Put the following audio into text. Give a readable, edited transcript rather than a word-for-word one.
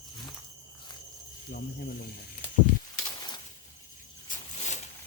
เราไม่ให้มันลงเลย